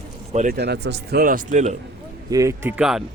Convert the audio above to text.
पर्यटनाचं स्थळ असलेलं हे ठिकाण.